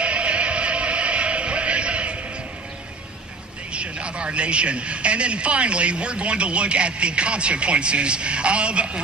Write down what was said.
Of our nation. And then finally, we're going to look at the consequences of